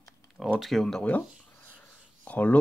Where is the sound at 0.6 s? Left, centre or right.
Centre.